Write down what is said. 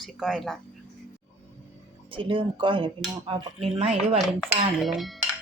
สิก้อยละ สิเริ่มก้อยแล้วพี่น้อง เอาบักลิ้นไหม้หรือว่าลิ้นฟ้านี่ลง